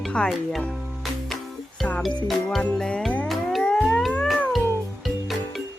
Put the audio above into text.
ไผ่อ่ะ3-4 วันแล้ว